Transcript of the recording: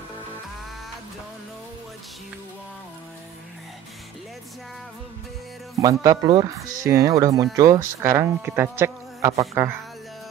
Mantap lur, sinyalnya udah muncul. Sekarang kita cek apakah